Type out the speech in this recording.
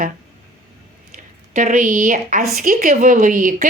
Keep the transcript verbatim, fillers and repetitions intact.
Три. А скільки великих?